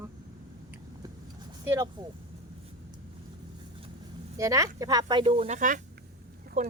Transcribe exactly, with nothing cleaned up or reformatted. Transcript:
ที่เราปลูก เดี๋ยวนะ จะพาไปดูนะคะ ทุกคน